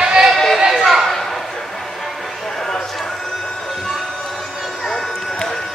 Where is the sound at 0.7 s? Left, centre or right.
Centre.